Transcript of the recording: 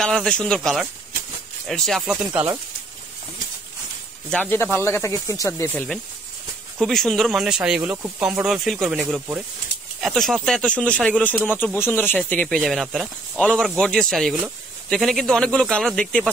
Colour আছে, সুন্দর colour, এটা হচ্ছে আফলাতুন কালার। যার যেটা ভালো লাগে থাকে স্ক্রিনশট দিয়ে ফেলবেন। খুবই সুন্দর মানের শাড়ি এগুলো, খুব কমফোর্টেবল ফিল করবেন এগুলো পরে। এত সস্তা এত সুন্দর শাড়িগুলো শুধুমাত্র বসুন্ধরা শাড়ি থেকে পেয়ে যাবেন আপনারা। All over gorgeous sari এগুলো। তো এখানে কিন্তু অনেকগুলো কালার দেখতে পাচ্ছেন।